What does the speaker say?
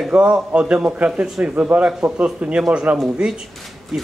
O demokratycznych wyborach po prostu nie można mówić. I